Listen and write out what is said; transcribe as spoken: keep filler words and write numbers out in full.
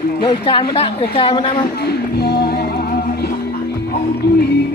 យកចានមកដាក់យកចានមកដាក់មក។